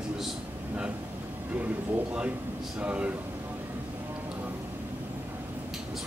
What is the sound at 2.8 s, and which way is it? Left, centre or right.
Speech, right.